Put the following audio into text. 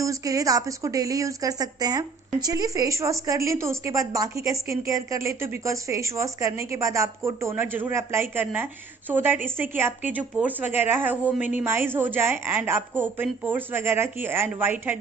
Use के लिए, तो आप इसको डेली यूज़ कर सकते हैं। चलिए फेस वॉश कर लें तो उसके बाद बाकी का स्किन केयर कर लेते हो, because face wash करने के बाद आपको टोनर जरूर अप्लाई करना है, सो that इससे कि आपके जो पोर्स वगैरह है वो मिनिमाइज हो जाए एंड आपको ओपन पोर्स वगैरह की and white head.